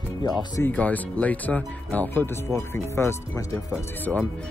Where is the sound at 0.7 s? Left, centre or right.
Left.